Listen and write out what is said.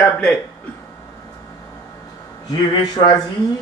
Tablette. Je vais choisir.